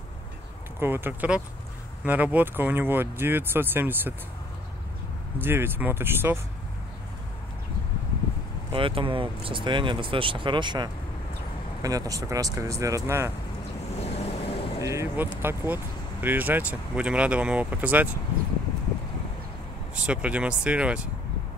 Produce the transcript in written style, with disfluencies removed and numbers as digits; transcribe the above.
Такой вот тракторок. Наработка у него 979 моточасов. Поэтому состояние достаточно хорошее. Понятно, что краска везде родная. И вот так вот. Приезжайте, будем рады вам его показать. Все продемонстрировать.